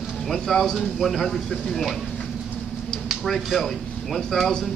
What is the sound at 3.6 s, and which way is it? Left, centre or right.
Speech, centre.